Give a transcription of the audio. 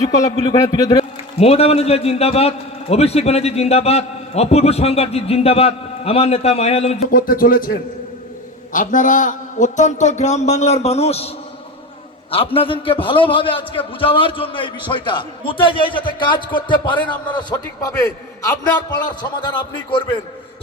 কার্যকলাপগুলি ওখানে তুলে ধরে। মমতা ব্যানার্জি জিন্দাবাদ, অভিষেক ব্যানার্জি জিন্দাবাদ, অপূর্ব সংঘ জিন্দাবাদ, আমার নেতা মাহি আলম করতে চলেছেন। আপনারা অত্যন্ত গ্রাম বাংলার মানুষ, আপনাদেরকে ভালোভাবে আজকে বুঝাবার জন্য এই বিষয়টা বুঝে যায় যাতে কাজ করতে পারেন আপনারা সঠিকভাবে, আপনার পাড়ার সমাধান আপনি করবেন।